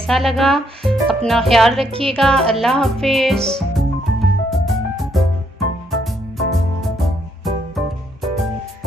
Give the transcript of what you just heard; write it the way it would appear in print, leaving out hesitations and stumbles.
लगा। अपना ख्याल रखिएगा। अल्लाह हाफिज़।